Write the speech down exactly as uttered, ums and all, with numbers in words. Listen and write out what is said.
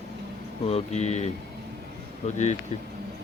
또 여기 로지틱.